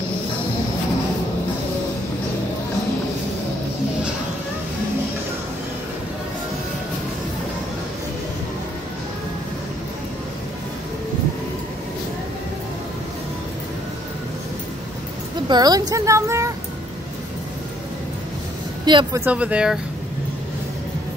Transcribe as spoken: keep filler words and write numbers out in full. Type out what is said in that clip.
The Burlington down there? Yep, it's over there.